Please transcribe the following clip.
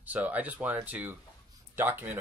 So I just wanted to document.